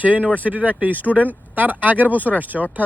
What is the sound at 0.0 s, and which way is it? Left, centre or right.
Speech, right.